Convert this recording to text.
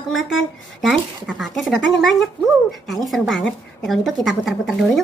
Makan. Dan kita pakai sedotan yang banyak. Kayaknya seru banget. Ya kalau gitu kita putar-putar dulu yuk.